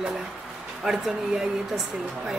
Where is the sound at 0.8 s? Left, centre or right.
Centre.